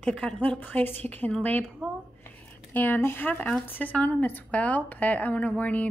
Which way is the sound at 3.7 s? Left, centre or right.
Left.